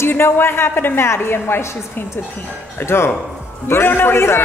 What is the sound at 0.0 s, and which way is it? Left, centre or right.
A man's voice, left.